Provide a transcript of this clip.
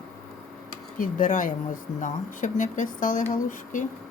Підбираємо з дна, щоб не пристали галушки.